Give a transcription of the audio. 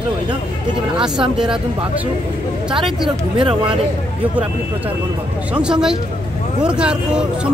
होइन, त्यति बेला आसाम, देहरादुन, भाग्सु चारैतिर घुमेर उहाँले यो कुरा पनि प्रचार गर्नुभएको। सँगसँगै गोर्खाहरूको।